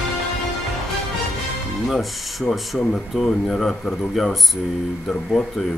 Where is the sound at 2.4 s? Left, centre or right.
Centre.